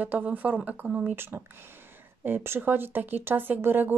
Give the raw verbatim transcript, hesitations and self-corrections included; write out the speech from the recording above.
Światowym Forum Ekonomicznym. Przychodzi taki czas jakby regulacji.